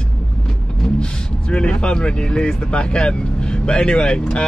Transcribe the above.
It's really fun when you lose the back end. But anyway,